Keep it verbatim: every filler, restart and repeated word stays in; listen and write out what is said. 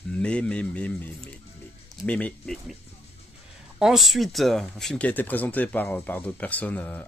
Mais, mais, mais, mais, mais, mais, mais, mais, mais, mais. Ensuite, un film qui a été présenté par, par d'autres personnes.